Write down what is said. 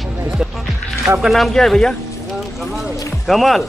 आपका नाम क्या है भैया? कमल।